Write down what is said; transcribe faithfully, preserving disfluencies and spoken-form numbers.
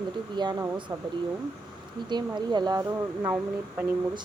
வந்துட்டு வியானாவும் சபரியும். இதே மாதிரி எல்லோரும் நாமினேட் பண்ணி முடிச்சு.